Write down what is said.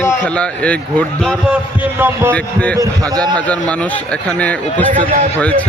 খেলা এই ঘোড়দৌড় দেখতে হাজার হাজার মানুষ এখানে উপস্থিত হয়েছে।